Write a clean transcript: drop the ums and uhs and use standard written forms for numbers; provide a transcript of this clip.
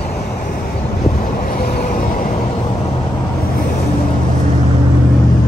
(no speech)